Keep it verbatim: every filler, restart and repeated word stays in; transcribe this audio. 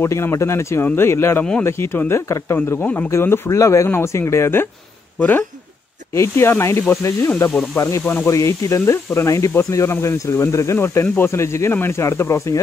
போட்டிங்கன்னா மட்டும்தான் நினச்சி வந்து எல்லா இடமும் அந்த ஹீட் வந்து கரெக்டாக வந்திருக்கும். நமக்கு இது வந்து ஃபுல்லாக வேகணும்னு அவசியம் கிடையாது. ஒரு eighty R ninety percentage வந்தால் போதும். பாருங்கள், இப்போ நமக்கு ஒரு எயிட்டிலேருந்து ஒரு நைன்ட்டி பர்சன்டேஜ் வரை நமக்கு என்ன வந்திருக்கு. ஒரு டென் பர்சன்டேஜுக்கு நம்ம என்ன அடுத்த ப்ராசஸிங்.